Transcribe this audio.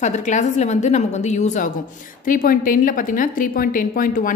Further கிளாஸஸில் வந்து நமக்கு வந்து யூஸ் ஆகும். 3.10 பார்த்தீங்கன்னா 3.10.1.